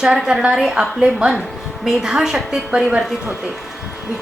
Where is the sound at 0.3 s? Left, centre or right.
Centre.